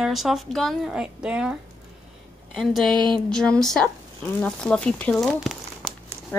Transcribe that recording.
Airsoft gun right there, and a drum set and a fluffy pillow.